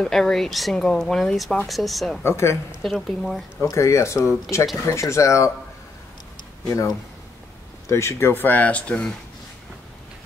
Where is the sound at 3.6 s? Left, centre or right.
Left.